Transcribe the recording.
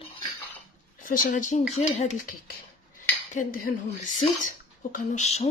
فاش غادي ندير هاد الكيك كندهنهم بالزيت وكنرشهم.